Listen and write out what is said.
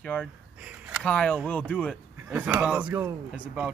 Backyard. Kyle will do it. It's about Let's go. It's about.